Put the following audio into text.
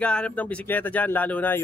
Naghahanap ng bisikleta dyan, lalo na.